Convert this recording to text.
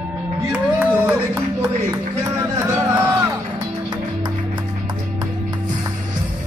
Bienvenido el equipo de Canadá.